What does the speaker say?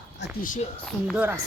अतिशय सुंदर.